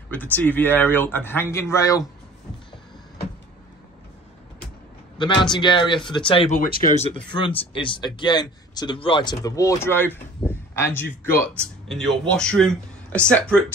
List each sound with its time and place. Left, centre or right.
0.1 s speech: centre
5.1 s speech: centre
7.2 s speech: centre